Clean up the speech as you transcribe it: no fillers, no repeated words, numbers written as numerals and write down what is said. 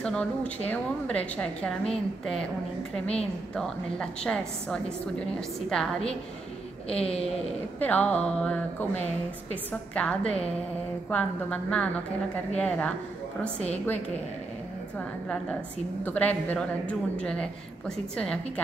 Sono luci e ombre, c'è chiaramente un incremento nell'accesso agli studi universitari, però come spesso accade, quando man mano che la carriera prosegue, che insomma, si dovrebbero raggiungere posizioni apicali.